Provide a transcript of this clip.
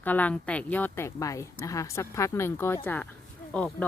กำลังแตกยอดแตกใบนะคะ สักพักหนึ่งก็จะออกดอก